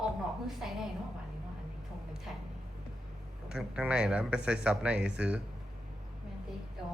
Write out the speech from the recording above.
ออกนอกคือใส่ในเนาะบาดนี้เนาะ อันนี้ธงเนคไทนี่ ทางในนะ มันไปใส่ซับในซื่อ แม่นติ อ๋